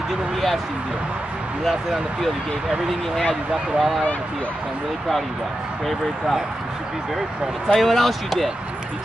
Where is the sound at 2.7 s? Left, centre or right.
Centre.